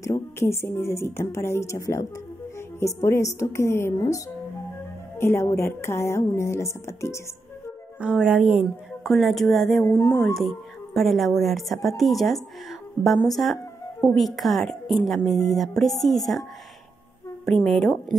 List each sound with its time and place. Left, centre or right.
0.4 s a woman's voice: left
3.9 s speech: left
5.1 s a woman's voice: left
8.0 s speech: centre
9.0 s a woman's voice: centre
9.8 s a woman's voice: left
10.3 s a woman's voice: centre
17.5 s a woman's voice: centre